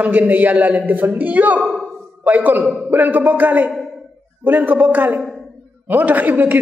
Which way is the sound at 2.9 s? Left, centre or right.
Right.